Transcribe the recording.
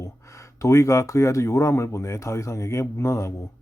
도이가 그의 아들 요람을 보내 다윗 왕에게 문안하고.